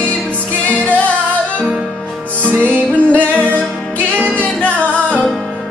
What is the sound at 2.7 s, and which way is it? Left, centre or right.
Music, right.